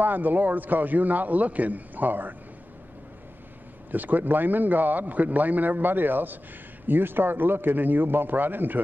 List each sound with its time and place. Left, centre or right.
0.0 s a man's voice: right
3.9 s a man's voice: right